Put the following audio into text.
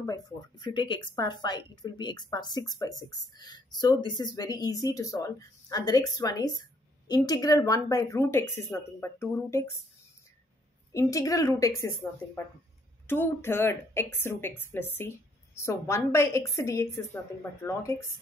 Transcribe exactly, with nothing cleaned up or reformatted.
By four. If you take x power five, it will be x power six by six. So this is very easy to solve. And the next one is integral one by root x is nothing but two root x. Integral root x is nothing but two third x root x plus c. So one by x dx is nothing but log x.